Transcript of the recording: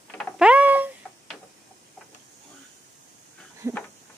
ປ້າ.